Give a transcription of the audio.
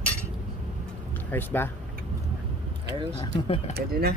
Ayos ba? Ayos. Pwede na.